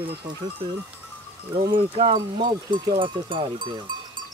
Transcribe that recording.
Sau așa este el? L-o mânca moxul ăla să sari pe el.